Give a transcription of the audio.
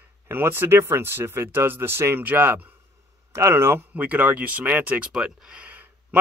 And what's the difference if it does the same job? I don't know, we could argue semantics, but my